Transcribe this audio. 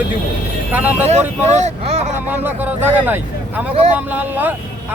দিব, কারণ আমরা গরিব মানুষ, আমরা মামলা করার জায়গা নাই। আমাকে মামলা আল্লাহ।